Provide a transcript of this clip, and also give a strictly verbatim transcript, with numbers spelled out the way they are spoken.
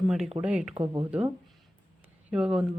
ಮಾಡಿ ಕೂಡ ಇಟ್ಕೋಬೋದು. ಇವಾಗ ಒಂದು.